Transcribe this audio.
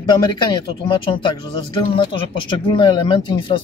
Amerykanie to tłumaczą tak, że ze względu na to, że poszczególne elementy infrastruktury